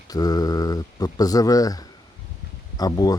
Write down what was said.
ПЗВ або.